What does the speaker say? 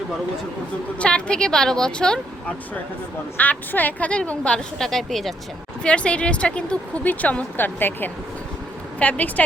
12 বছর পর্যন্ত। 4 থেকে 12 বছর। 800, 1000, 1200। 800, 1000 এবং 1200 টাকায় পেয়ে যাচ্ছেন। ভিউয়ার্স, এই ড্রেসটা কিন্তু খুবই চমৎকার, দেখেন ফ্যাব্রিক্সটা।